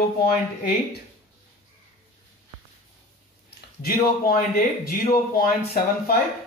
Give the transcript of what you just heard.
0.8, 0.8, 0.75.